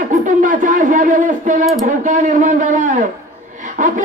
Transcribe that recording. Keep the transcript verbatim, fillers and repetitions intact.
कुटुंबाच्या या व्यवस्थेला धोका निर्माण झाला आहे. आपल्या.